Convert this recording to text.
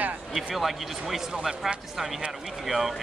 You feel like you just wasted all that practice time you had a week ago.